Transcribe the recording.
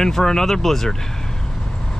In for another blizzard.